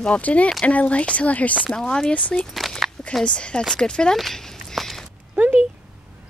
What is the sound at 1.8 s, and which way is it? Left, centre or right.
Speech, centre.